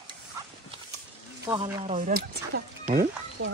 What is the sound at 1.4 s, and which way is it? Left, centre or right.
Speech, centre.